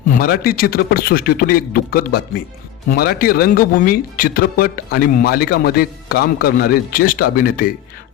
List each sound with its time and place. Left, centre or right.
0.1 s speech: left